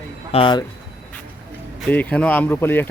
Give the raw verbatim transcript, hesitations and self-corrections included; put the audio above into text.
আর এইখানেও আমরুপালি একটা।